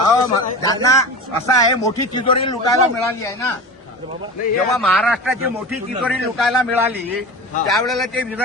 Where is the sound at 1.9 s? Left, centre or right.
Centre.